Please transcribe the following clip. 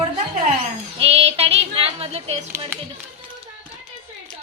ಏ ತಡಿ, ನಾನ್ ಮೊದ್ಲು ಟೇಸ್ಟ್ ಮಾಡ್ತಿದ್ದೆ.